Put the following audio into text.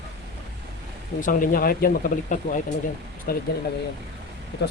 Yung isang linya, kahit dyan magkabaliktad ko, kahit ano dyan. Basta dyan ilagay yan. Ito.